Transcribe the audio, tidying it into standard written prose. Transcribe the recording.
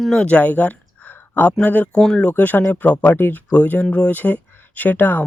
জায়গার আপনাদের কোন লোকেশানে প্রপার্টির প্রয়োজন রয়েছে সেটা।